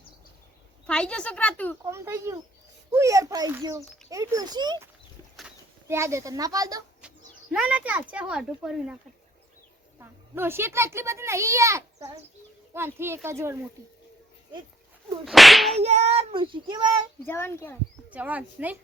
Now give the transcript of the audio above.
Phi ગયો છોકરા તું. કોમ થઈ ગયું. હું યાર ફાઈ ગયો એ ડોશી. ત્યાં દે તો ના પાડ દો. ના ના, ચાલશે, હું આઢું પરવી ના કર. ડોશી એટલે એટલી બધી નહીં યાર, કોણથી એક જ વાર મોટી. એ ડોશી કહેવાય યાર, ડોશી કહેવાય. જવાન કહેવાય. જવાન નહીં.